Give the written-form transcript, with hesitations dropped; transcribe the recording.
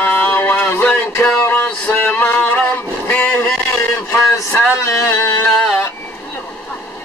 وذكر اسم ربه فصلى.